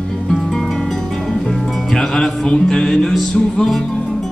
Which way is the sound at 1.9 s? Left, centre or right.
Centre.